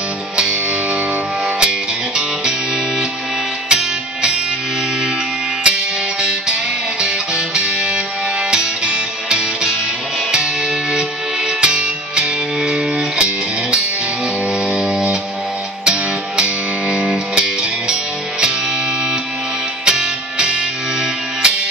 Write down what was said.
(no speech)